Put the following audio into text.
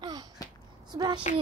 27.